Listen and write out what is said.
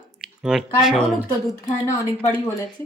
কারণ অনুপ তো দুধ খায় না, অনেকবারই বলেছি।